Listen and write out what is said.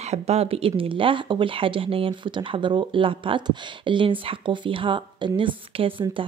حبه بإذن الله. أول حاجة هنايا نفوتو نحضروا la pâte اللي نسحقوا فيها نص كاس نتاع.